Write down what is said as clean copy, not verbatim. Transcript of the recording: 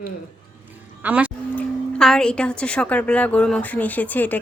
আমার আর এটা হচ্ছে সকালবেলা গরু মাংস নিয়ে এসেছে, এটা।